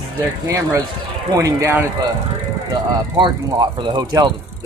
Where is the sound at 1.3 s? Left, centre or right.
Right.